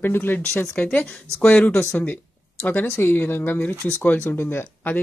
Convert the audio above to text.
Perpendicular డిస్టెన్స్కి అయితే square root వస్తుంది. ఓకేనా? సో ఈ విధంగా మీరు చూసుకోవాల్సి ఉంటుంది. అదే.